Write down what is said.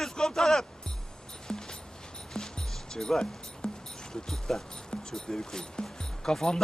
Komutanım. Cemal, şunu tut da çöpleri koyun. Kafamda.